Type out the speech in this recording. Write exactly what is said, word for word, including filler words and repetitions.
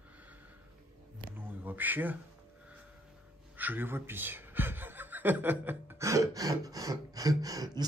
Ну и вообще, живопись.